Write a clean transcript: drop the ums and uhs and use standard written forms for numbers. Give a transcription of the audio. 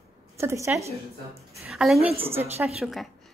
Co ty chciałeś? Ciecierzyca. Ale nie szakszuka. Szakszukę.